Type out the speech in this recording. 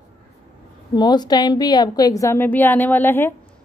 Most time भी आपको exam में भी आने वाला है।